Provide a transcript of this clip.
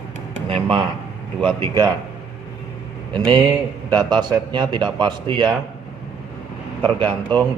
NEMA 23. Ini datasetnya tidak pasti ya, tergantung.